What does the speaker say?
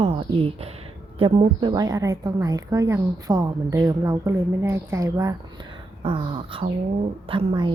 อีก จะมุฟไปไว้อะไรตรงไหนก็ยังฝ่อเหมือนเดิม เราก็เลยไม่แน่ใจว่า เขาทำไม